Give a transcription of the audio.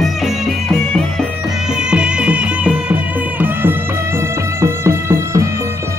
(no speech)